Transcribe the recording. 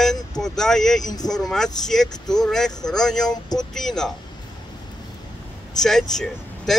Podaje informacje, które chronią Putina. Trzecie.